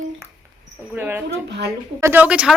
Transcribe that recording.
ঘুরে বেড়াচ্ছে। পুরো ভালো। ওকে ছাড়ো।